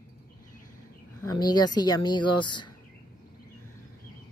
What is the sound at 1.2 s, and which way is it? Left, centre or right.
Speech, centre.